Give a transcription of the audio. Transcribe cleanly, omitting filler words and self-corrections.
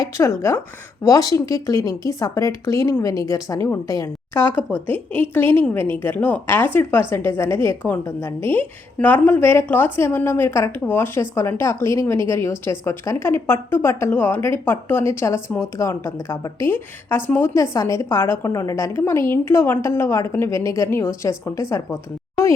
యాక్చువల్గా వాషింగ్కి, క్లీనింగ్కి separate cleaning vinegars అని ఉంటాయండి. కాకపోతే ఈ క్లీనింగ్ వెనిగర్లో యాసిడ్ పర్సెంటేజ్ అనేది ఎక్కువ ఉంటుందండి. నార్మల్ వేరే క్లాత్స్ ఏమన్నా మీరు కరెక్ట్గా వాష్ చేసుకోవాలంటే ఆ cleaning vinegar use చేసుకోవచ్చు. కానీ పట్టు బట్టలు ఆల్రెడీ పట్టు అనేది చాలా స్మూత్గా ఉంటుంది కాబట్టి ఆ స్మూత్నెస్ అనేది పాడవకుండా ఉండడానికి మన ఇంట్లో వంటల్లో వాడుకునే వెనిగర్ని యూజ్ చేసుకుంటే సరిపోతుంది. సో